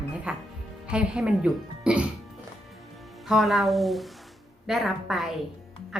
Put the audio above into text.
เนี่ยค่ะให้มันหยุด พอเรา ได้รับไป